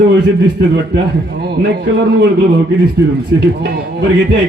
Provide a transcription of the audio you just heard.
जवळचे दिसते वाटतं. नाही, कलर ओळखलं, भावकी दिसते तुमची. बरं, घेते.